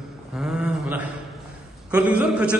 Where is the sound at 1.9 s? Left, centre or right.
Centre.